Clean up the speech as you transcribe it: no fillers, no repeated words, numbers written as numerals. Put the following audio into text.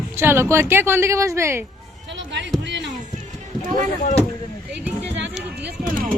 চলো, কে কোন দিকে বসবে? চলো গাড়ি ঘুরিয়ে নাও। এই দিক দিয়ে যা জিজ্ঞেস করে নাও।